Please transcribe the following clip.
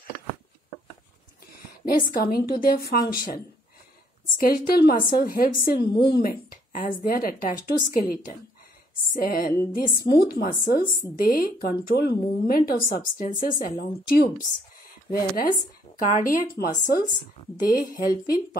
Next, coming to their function. Skeletal muscle helps in movement as they are attached to skeleton. And the smooth muscles, they control movement of substances along tubes, whereas cardiac muscles, they help in